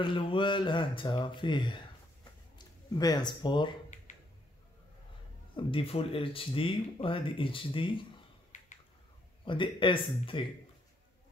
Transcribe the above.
الأول ها انت فيه beIN Sports دي full HD، وهذه HD، وهذه SD.